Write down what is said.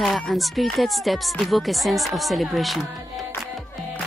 And spirited steps evoke a sense of celebration.